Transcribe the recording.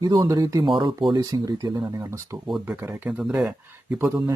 ಇದು ಒಂದು ರೀತಿ ಮಾರಲ್ ಪೊಲೀಸಿಂಗ್ ರೀತಿಯಲ್ಲಿ ನನಗೆ ಅನ್ನಿಸ್ತು ಓದ್ಬೇಕಾದ್ರೆ. ಯಾಕೆಂತಂದ್ರೆ 21ನೇ.